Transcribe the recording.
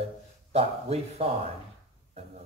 But we find, and